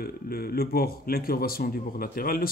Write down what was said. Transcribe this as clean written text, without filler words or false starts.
Le bord, l'incurvation du bord latéral, le